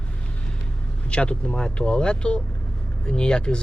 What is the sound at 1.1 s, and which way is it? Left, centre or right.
Speech, left.